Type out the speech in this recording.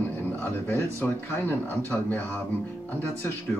In alle Welt soll keinen Anteil mehr haben an der Zerstörung.